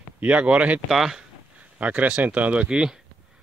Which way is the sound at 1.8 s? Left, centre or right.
Right.